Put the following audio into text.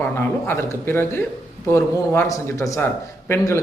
ஆனாலும் அதற்கு பிறகு இப்போ ஒரு 3 வாரம் செஞ்சுட்டோம் சார், பெண்களுக்கு.